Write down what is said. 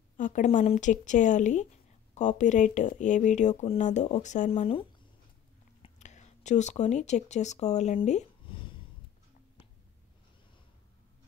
అక్కడ మనం చెక్ చేయాలి కాపీరైట్ ఏ వీడియోకు ఉన్నదో ఒకసారి మనం చూసుకొని చెక్ చేసుకోవాలండి.